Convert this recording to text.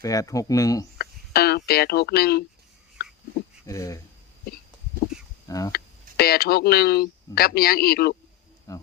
861 เออ 861 เออ เอา 861 กับหยังอีกลูก เอา